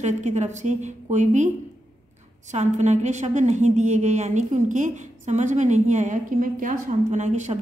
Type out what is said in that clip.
की तरफ से कोई भी सांत्वना के लिए शब्द नहीं दिए गए, यानी कि उनके समझ में नहीं आया कि मैं क्या सांत्वना के शब्द।